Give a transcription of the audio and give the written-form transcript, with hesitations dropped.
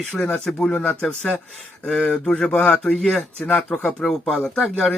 Йшли на цибулю, на це все. Дуже багато є, ціна трохи приупала. Так для